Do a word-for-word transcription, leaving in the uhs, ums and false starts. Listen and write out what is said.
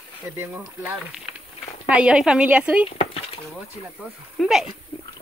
Es bien ojos claros. Ay, yo soy familia suya. Pero vos chilatoso. Ve.